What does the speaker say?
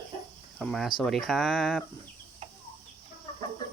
เข้ามาสวัสดีครับ